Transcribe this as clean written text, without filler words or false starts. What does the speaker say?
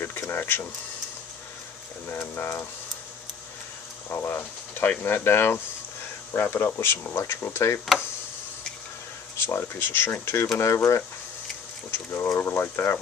Good connection. And then I'll tighten that down, wrap it up with some electrical tape, slide a piece of shrink tubing over it, which will go over like that.